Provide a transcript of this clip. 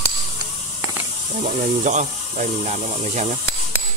Đây, mọi người nhìn rõ không? Đây mình làm cho mọi người xem nhé.